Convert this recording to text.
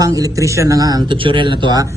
Electrician na nga ang tutorial na to ha.